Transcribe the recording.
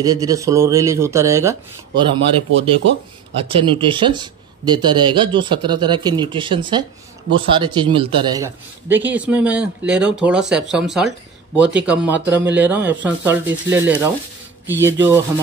धीरे धीरे slow release होता रहेगा और हमारे पौधे को अच्छा न्यूट्रिशंस देता रहेगा। जो 17 तरह के न्यूट्रिशंस है वो सारे चीज़ मिलता रहेगा। देखिए इसमें मैं ले रहा हूँ थोड़ा सा एप्सम साल्ट, बहुत ही कम मात्रा में ले रहा हूँ। एप्सम साल्ट इसलिए ले रहा हूँ कि ये जो